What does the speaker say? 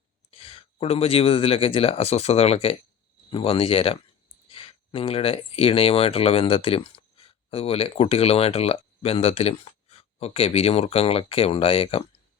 കുടുംബജീവിതത്തിലൊക്കെ ചില അസ്വസ്ഥതകളൊക്കെ വന്നു ചേരാം. നിങ്ങളുടെ ഇണയുമായിട്ടുള്ള ബന്ധത്തിലും അതുപോലെ കുട്ടികളുമായിട്ടുള്ള ബന്ധത്തിലും ഒക്കെ പിരിമുറുക്കങ്ങളൊക്കെ ഉണ്ടായേക്കാം.